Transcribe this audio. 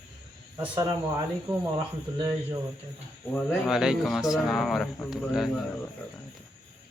আসসালামু আলাইকুম ওয়া রাহমাতুল্লাহি ওয়া বারাকাতুহু। ওয়ালাইকুম আসসালাম ওয়া রাহমাতুল্লাহি ওয়া বারাকাতুহু।